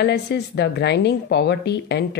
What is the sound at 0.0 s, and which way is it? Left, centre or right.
Speech, left.